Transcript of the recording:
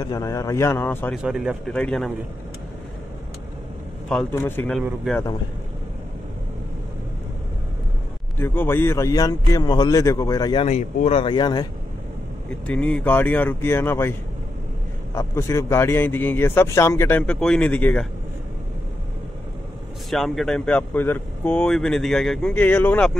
जाना यार, रैयान, हाँ sorry sorry, left right जाना मुझे, फालतू में सिग्नल में रुक गया था मैं। देखो भाई रैयान के मोहल्ले देखो भाई, रैयान है पूरा रैयान है। इतनी गाड़ियाँ रुकी है ना भाई, आपको सिर्फ गाड़ियाँ ही दिखेंगी। ये सब शाम के टाइम पे कोई नहीं दिखेगा, शाम के टाइम पे आपको इधर कोई भी नहीं दिखेगा, क्योंकि ये लोग ना अपने।